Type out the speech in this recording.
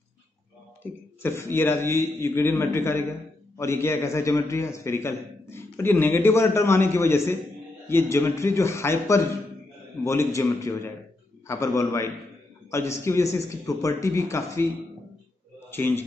ठीक है, सिर्फ ये रहा, ये यूक्लिडियन मेट्रिक आ रहेगा और ये क्या कैसा ज्योमेट्री है, स्फेरिकल है। और ये नेगेटिव वाला टर्म आने की वजह से ये ज्योमेट्री जो हाइपरबोलिक ज्योमेट्री हो जाएगा, हाइपरबोलॉइड, और जिसकी वजह से इसकी प्रॉपर्टी भी काफ़ी चेंज।